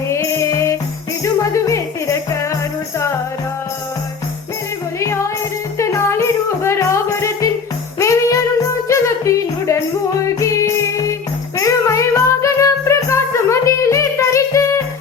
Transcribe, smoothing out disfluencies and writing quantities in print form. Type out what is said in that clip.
விடுமதுவே சிறக்க அருள் தாராய். மெலிவொலி ஆயிரத்து நாலிருவராபரத்தின் மேவியருணாச்சலத்தினுடன் மூழ்கி பெருமை வாகன பிரகாசமதிலே தரித்து.